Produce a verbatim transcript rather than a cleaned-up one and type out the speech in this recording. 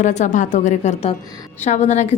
भात वगैरे करतात. साबुदाणा.